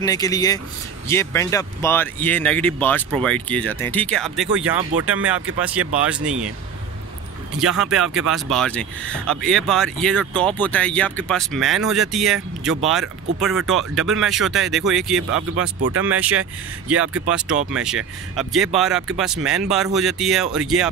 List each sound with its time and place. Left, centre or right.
0.0 s speech: centre
4.9 s speech: right
5.6 s speech: centre
7.5 s speech: centre